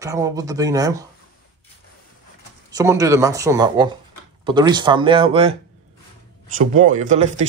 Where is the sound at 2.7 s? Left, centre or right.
Centre.